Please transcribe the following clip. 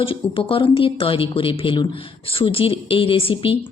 উপকরণ দিয়ে তৈরি করে ফেলুন সুজির এই রেসিপি।